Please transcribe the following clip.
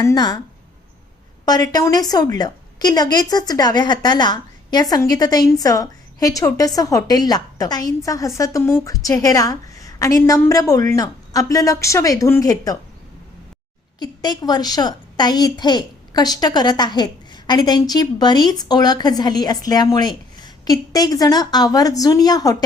ना परटवणे सोडलं की लगेचच डाव्या हाताला या संगीताताईंचं हे छोटंसं हॉटेल लागतं. ताईंचा हसतमुख चेहरा आणि नम्र बोलणं आपलं लक्ष वेधून घेतं. कित्येक वर्ष ताई इथे कष्ट करत आहेत आणि त्यांची बरीच ओळख झाली असल्यामुळे कित्येक जण आवर्जून या हॉटेल.